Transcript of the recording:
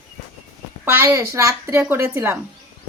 পায়েস রাত্রে করেছিলাম।